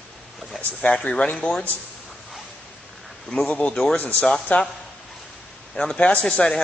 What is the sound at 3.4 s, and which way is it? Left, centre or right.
Speech, left.